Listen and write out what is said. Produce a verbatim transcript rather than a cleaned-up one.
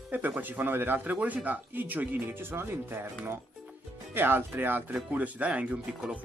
E poi qua ci fanno vedere altre curiosità, i giochini che ci sono all'interno e altre altre curiosità e anche un piccolo.